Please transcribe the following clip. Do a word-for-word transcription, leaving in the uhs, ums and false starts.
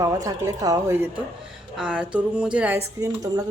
বাবা থাকলে খাওয়া হয়ে যেত। আর তরমুজের আইসক্রিম তোমরা তো।